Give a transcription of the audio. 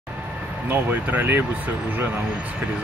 Новые троллейбусы уже на улице.